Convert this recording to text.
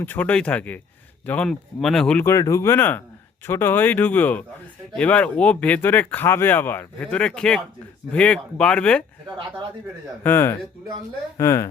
ছোটই থাকে, যখন মানে হুল করে ঢুকবে না, ছোট হয়েই ঢুকবে ও। এবার ও ভেতরে খাবে, আবার ভেতরে খেয়ে বাড়বে, সেটা রাতারাতি বেড়ে যাবে। হ্যাঁ। তুলে আনলে। হ্যাঁ।